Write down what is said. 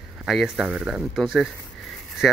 Ahí está, ¿verdad? Entonces se